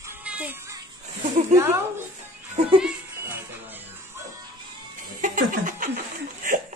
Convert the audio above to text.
Hello?